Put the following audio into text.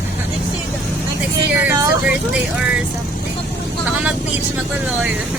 Next year. Next year sa birthday or something. Baka mag-beach matuloy.